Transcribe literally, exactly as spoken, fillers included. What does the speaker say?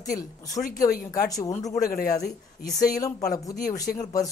சுழிக்க வைக்கும் காட்சி ஒன்று கூட கிடையாது. இசையிலும் பல புதிய விஷயங்கள் பரிசு.